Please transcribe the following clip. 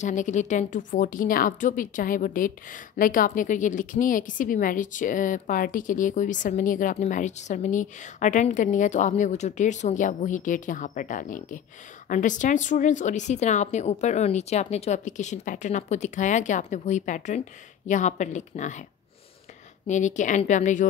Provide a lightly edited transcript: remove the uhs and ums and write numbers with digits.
जाने के लिए 10 to 14 है। आप जो भी चाहें वो डेट, लाइक आपने अगर ये लिखनी है किसी भी मैरिज पार्टी के लिए, कोई भी सरमनी, अगर आपने marriage ceremony attend करनी है तो आपने वो जो डेट्स होंगी आप वही डेट यहाँ पर डालेंगे। Understand students? और इसी तरह आपने ऊपर और नीचे आपने जो एप्लीकेशन पैटर्न आपको दिखाया कि आपने वही पैटर्न यहाँ पर लिखना है, यानी कि एंड पे आपने।